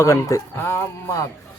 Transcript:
Kan te. Amat.